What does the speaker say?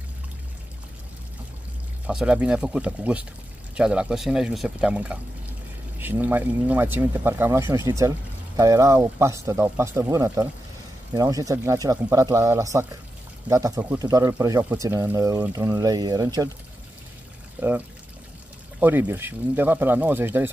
Fasolea bine făcută, cu gust. Cea de la Cosinești nu se putea mânca. Și nu mai țin minte, parcă am luat și un șnițel, care era o pastă, dar o pastă vânătă. Era un șnițel din acela cumpărat la sac, gata făcut, doar îl prăjeau puțin într-un ulei rânced. Oribil. Și undeva pe la 90 de lei.